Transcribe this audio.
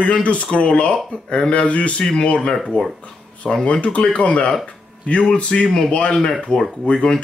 We're going to scroll up, and as you see, more network. So I'm going to click on that. You will see mobile network. We're going